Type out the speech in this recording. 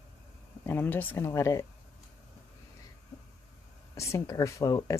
And I'm just going to let it sink or float.